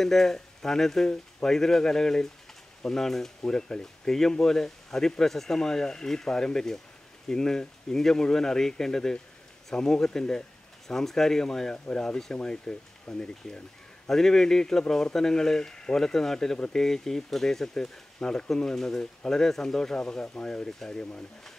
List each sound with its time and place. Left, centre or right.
0.0 s speech: centre